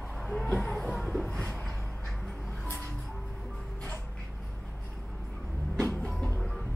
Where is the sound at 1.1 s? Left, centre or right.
Centre.